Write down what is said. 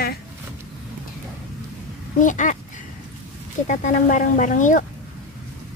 Nih, A, kita tanam bareng-bareng yuk.